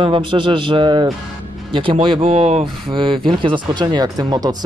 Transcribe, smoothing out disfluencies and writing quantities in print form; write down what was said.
Powiem Wam szczerze, że jakie moje było wielkie zaskoczenie, jak tym